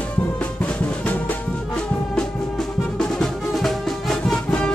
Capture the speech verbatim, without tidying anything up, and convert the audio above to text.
(no speech)